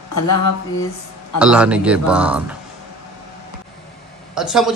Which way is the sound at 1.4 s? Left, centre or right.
Centre.